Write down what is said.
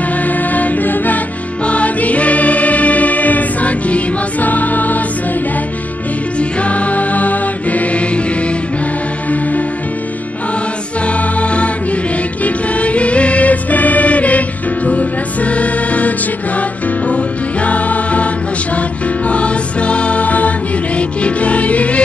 Döver vadiye sanki masal söyler, ihtiyar değirmen. Aslan yürekli köy yiğitleri tuğrası çıkar, orduya koşar. Aslan yürekli köy.